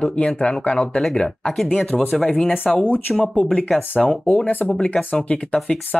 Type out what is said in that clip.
E entrar no canal do Telegram. Aqui dentro você vai vir nessa última publicação ou nessa publicação aqui que está fixada.